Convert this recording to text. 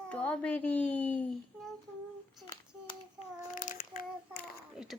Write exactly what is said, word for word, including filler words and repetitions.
Strawberry. এটা।